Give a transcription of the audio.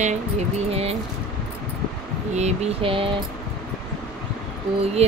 ये भी हैं, ये भी है। तो ये।